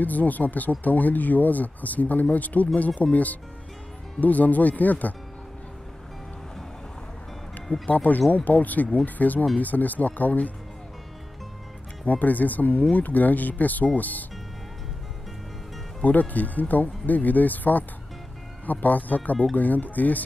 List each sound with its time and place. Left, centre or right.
0.0 s speech: left
7.8 s speech: left
12.1 s speech: left
16.0 s speech: left